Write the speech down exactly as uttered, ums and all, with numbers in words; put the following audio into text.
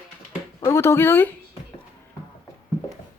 어이구, 덕이, 덕이.